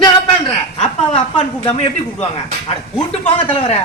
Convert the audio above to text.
என்ன பண்ற? அப்பாவை அப்பான்னு கூப்பிடாம எப்படி கூப்பிடுவாங்க? அட கூட்டு போங்க தலைவரே.